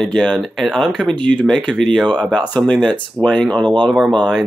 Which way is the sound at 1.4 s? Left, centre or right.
Centre.